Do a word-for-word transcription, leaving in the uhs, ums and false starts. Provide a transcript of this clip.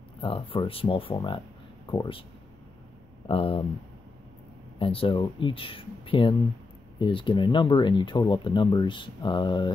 uh, for small format cores. Um, and so each pin is given a number, and you total up the numbers. Uh,